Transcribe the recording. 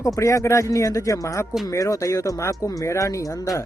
પ્રયાગરાજની અંદર જે મહાકુંભ મેળો થયો હતો, મહાકુંભ મેળાની અંદર.